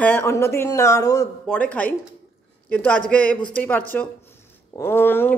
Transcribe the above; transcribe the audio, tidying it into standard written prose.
হ্যাঁ, অন্যদিন আরও পরে খাই, কিন্তু আজকে বুঝতেই পারছো।